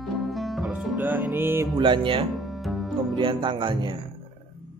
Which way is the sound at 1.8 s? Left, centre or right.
Right.